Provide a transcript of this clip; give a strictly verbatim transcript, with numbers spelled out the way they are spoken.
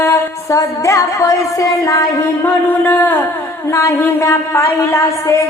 सध्या पैसे नाही म्हणून नाही म्या पाहिला से.